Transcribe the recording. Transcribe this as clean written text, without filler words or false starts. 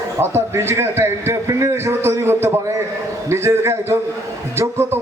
অর্থাৎ নিজেকে একটা এন্টারপ্রেনিয়র হিসেবে তৈরি করতে পারে, নিজেকে একজন যোগ্যতম।